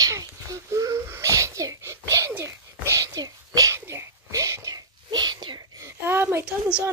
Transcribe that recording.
Mander, Mander, Mander, Mander, Mander, Mander. Ah, my tongue's on.